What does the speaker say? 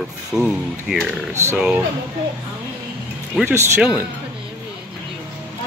Food here, so we're just chilling.